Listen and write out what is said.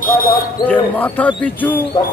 যে মাথা পিছু।